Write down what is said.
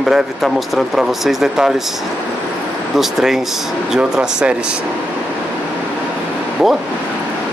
Em breve tá mostrando para vocês detalhes dos trens de outras séries. Boa?